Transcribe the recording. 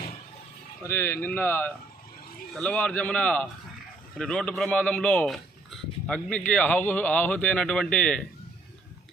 మరి నిన్న తెల్లవారుజామున మరి రోడ్డు ప్రమాదంలో అగ్నికి ఆహుతైనటువంటి.